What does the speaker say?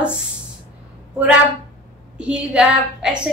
बस पूरा हिल गया, ऐसे।